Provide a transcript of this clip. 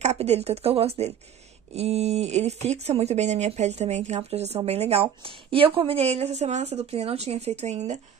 Make-up dele, tanto que eu gosto dele. E ele fixa muito bem na minha pele também, tem uma projeção bem legal. E eu combinei ele essa semana, essa duplinha eu não tinha feito ainda.